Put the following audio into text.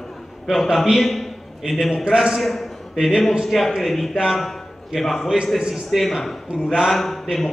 Pero también en democracia tenemos que acreditar que bajo este sistema plural, democrático,